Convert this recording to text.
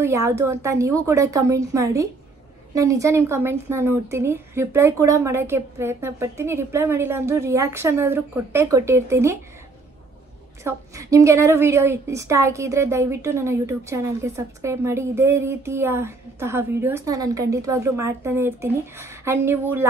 ಯಾವುದು ಅಂತ ನೀವು ಕೂಡ ಕಮೆಂಟ್ ಮಾಡಿ. ನಾನು ನಿಜ ನಿಮ್ಮ ಕಮೆಂಟ್ಸ್ನ ನೋಡ್ತೀನಿ, ರಿಪ್ಲೈ ಕೂಡ ಮಾಡೋಕ್ಕೆ ಪ್ರಯತ್ನ ಪಡ್ತೀನಿ. ರಿಪ್ಲೈ ಮಾಡಿಲ್ಲ ಅಂದರೂ ರಿಯಾಕ್ಷನ್ ಆದರೂ ಕೊಟ್ಟೇ ಕೊಟ್ಟಿರ್ತೀನಿ. ಸೊ ನಿಮ್ಗೇನಾದ್ರು ವೀಡಿಯೋ ಇಷ್ಟ ಆಗಿದ್ದರೆ ದಯವಿಟ್ಟು ನನ್ನ ಯೂಟ್ಯೂಬ್ ಚಾನಲ್ಗೆ ಸಬ್ಸ್ಕ್ರೈಬ್ ಮಾಡಿ. ಇದೇ ರೀತಿಯಂತಹ ವೀಡಿಯೋಸ್ನ ನಾನು ಖಂಡಿತವಾಗ್ಲೂ ಮಾಡ್ತಾನೆ ಇರ್ತೀನಿ. ಆ್ಯಂಡ್ ನೀವು.